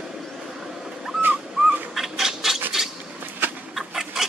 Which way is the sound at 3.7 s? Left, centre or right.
Centre.